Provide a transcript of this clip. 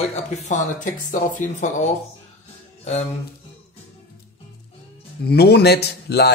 Abgefahrene Texte auf jeden Fall auch. Nonet Live.